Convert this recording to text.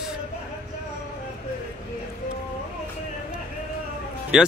Yes.